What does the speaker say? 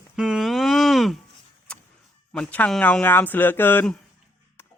มันช่างเงางามเสียเหลือเกิน